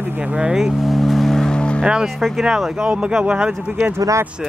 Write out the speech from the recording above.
It, right? And I was freaking out, like, oh my god, what happens if we get into an accident?